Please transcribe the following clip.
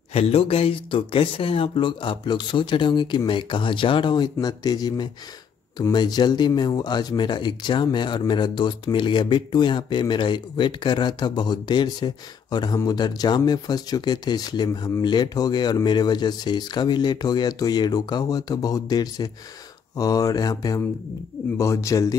Hello guys, तो कैसे हैं आप लोग। आप लोग सोच रहे होंगे कि मैं कहाँ जा रहा हूँ इतना तेज़ी में। तो मैं जल्दी में हूँ, आज मेरा एग्ज़ाम है और मेरा दोस्त मिल गया बिट्टू, यहाँ पे मेरा वेट कर रहा था बहुत देर से और हम उधर जाम में फंस चुके थे, इसलिए हम लेट हो गए और मेरे वजह से इसका भी लेट हो गया। तो ये रुका हुआ था बहुत देर से और यहाँ पे हम बहुत जल्दी।